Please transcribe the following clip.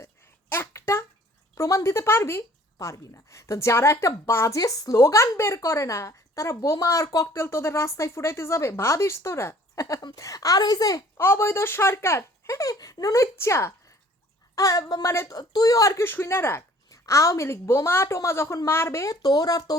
একটা প্রমাণ দিতে পারবি? পারবি না। তো যারা একটা বাজে স্লোগান বের করে না, তারা বোমা আর ককটেল তোদের রাস্তায় ফুটাইতে যাবে ভাবিস তোরা? আর ওই যে অবৈধ সরকার, নুনুচ্চা, মানে তুইও আর কি শুইনা রাখ, আওয়ামী লীগ বোমা টোমা যখন মারবে তোর আর তোর।